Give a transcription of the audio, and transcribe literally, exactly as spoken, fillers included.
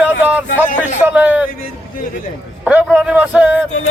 হাজার ছাব্বিশ সালের ফেব্রুয়ারি মাসের।